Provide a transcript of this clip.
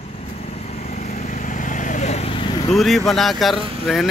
दूरी बनाकर रहने।